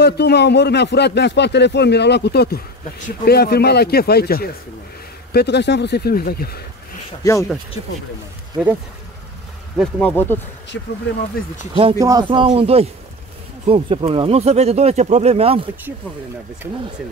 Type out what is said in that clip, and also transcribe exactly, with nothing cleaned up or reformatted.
Tu m-a omorât, mi-a furat, mi-a spart telefonul, mi l-a luat cu totul. Că i-am filmat la chef aici. Pentru că așa am vrut să-i filmez la chef. Ia uitați. Ce problemă? Vedeți? Vezi cum au bătut? Ce problemă aveți? De ce? Am chemat, sunat la un doi. Cum? Ce problemă? Nu se vede, doamne, ce probleme am. Păi ce probleme aveți? Că nu înțeleg.